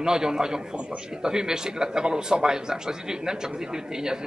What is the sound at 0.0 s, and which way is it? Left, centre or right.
A man's voice, centre.